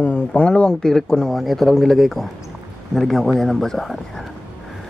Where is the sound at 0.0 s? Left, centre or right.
Left; by 4.3 s centre.